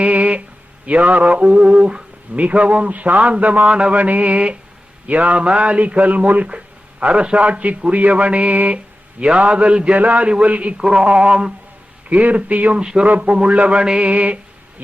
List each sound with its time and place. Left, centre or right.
0.0 s a sound: right
0.9 s speech: right
10.8 s a man's voice: centre
12.0 s speech: right
12.8 s a man's voice: centre
13.1 s a man's voice: right
14.0 s speech: right